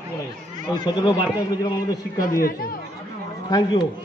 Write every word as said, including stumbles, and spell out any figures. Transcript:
এই ছোটো ছোটো বাচ্চাগুলো যেরকম আমাদের শিক্ষা দিয়েছে। Thank you.